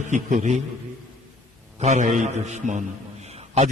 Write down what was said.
কি করে? কারা এই দুশ্মন? আজ।